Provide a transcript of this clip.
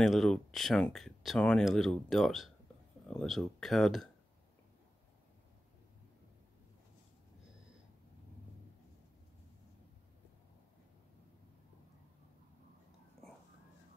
Little chunk, tiny little dot, a little cud.